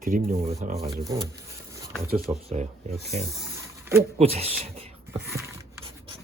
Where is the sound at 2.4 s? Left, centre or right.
Right.